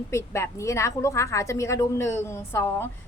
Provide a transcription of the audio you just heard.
ปิดแบบนี้นะ คุณลูกค้าขาจะมีกระดุม1 2